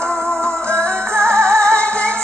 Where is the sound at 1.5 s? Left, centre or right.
Right.